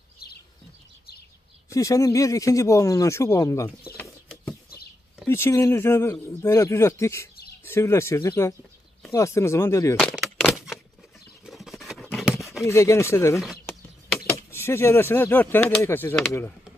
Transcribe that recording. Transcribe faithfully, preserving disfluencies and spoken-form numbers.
Şişenin bir ikinci boğumundan, şu boğumundan bir çivinin ucunu böyle düzelttik, sivrileştirdik ve bastığımız zaman deliyoruz. İyice genişletelim. Şişe çevresine dört tane delik açacağız böyle.